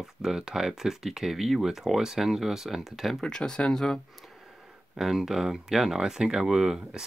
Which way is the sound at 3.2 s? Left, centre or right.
Centre.